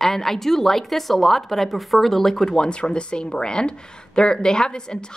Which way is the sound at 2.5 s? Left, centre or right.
Left.